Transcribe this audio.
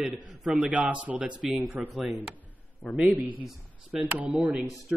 From the gospel that's being proclaimed. Or maybe he's spent all morning stirring.